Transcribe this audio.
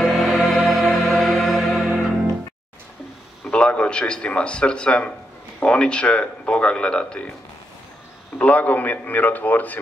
Blago čistima srcem, oni će Boga gledati. Blago mirotvorcima.